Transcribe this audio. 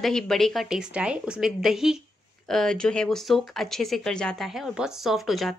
दही बड़े का टेस्ट आए, उसमें दही जो है वो सोक अच्छे से कर जाता है और बहुत सॉफ्ट हो जाता है।